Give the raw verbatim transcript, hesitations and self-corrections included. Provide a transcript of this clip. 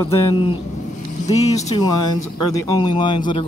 But then these two lines are the only lines that are